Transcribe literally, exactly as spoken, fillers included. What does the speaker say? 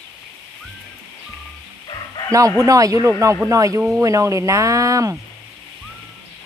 น้องผู้น้อยอยู่ลูกน้องผู้น้อยอยู่ให้น้องเล่นน้ำ